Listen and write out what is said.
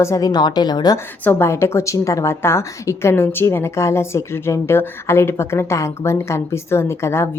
అది not allowed. So బయటకు వచ్చిన తర్వాత ఇక్కడ నుంచి వెనకాల సెక్రటరెంట్, అలా ఇటు పక్కన ట్యాంక్ బండ్ కనిపిస్తుంది కదా.